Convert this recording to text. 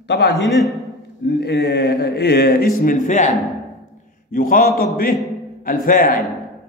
طبعا هنا اسم الفعل يخاطب به الفاعل.